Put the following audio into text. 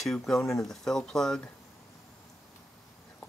Tube going into the fill plug.